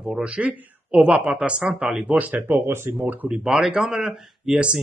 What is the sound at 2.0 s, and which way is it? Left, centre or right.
Speech, right.